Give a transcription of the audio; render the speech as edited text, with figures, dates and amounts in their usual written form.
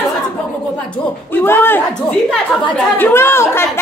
Gogogo padho. Iwewe. Iwewe.